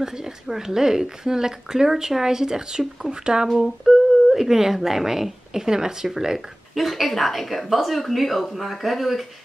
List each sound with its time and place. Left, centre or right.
0.0 s speech: centre
3.6 s speech: centre